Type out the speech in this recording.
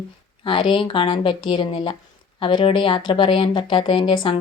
ആരെയും കാണാൻ പറ്റിയിരുന്നില്ല. അവരോട് യാത്ര പറയാൻ പറ്റാത്തതിന്റെ.